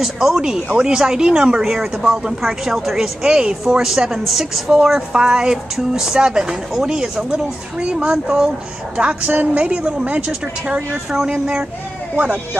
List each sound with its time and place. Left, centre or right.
0.0 s a woman's voice: centre
8.9 s speech: right
9.6 s speech: centre